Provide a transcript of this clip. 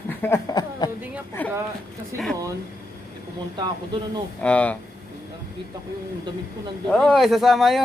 Hindi nga, pagka, kasi noon, pumunta ako doon, ano. Nakita ko yung damit ko nandun. Oh, isasama yun.